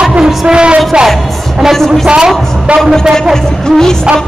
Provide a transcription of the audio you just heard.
Been a spiral effect, and as a result, government debt has increased up.